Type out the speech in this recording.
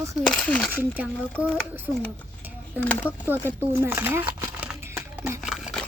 ก็คือสุ่มชินจังแล้วก็สุ่ม พวกตัวการ์ตูนแบบเนี้ย เนี่ย